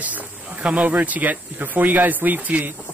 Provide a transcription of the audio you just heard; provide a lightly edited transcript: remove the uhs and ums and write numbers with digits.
Come over to get, before you guys leave to